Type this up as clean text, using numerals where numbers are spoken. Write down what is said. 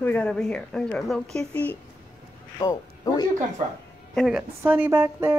Who we got over here? There's our little kissy. Oh, where'd you come from? And we got Sunny back there.